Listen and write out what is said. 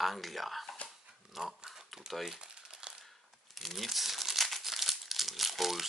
Anglia. No, tutaj nic. Zespołu już.